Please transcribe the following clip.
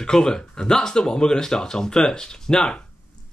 Cover, and that's the one we're going to start on first. Now,